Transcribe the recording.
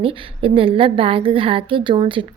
ಇದನ್ನೆಲ್ಲ ಬ್ಯಾಗಿಗೆ ಹಾಕಿ ಜೋಡಿಸಿಟ್ಕೊ.